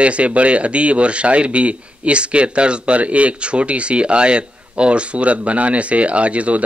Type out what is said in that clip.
से बड़े अदीब और शायर भी इसके तर्ज पर एक छोटी सी आयत और सूरत बनाने से आजिज़।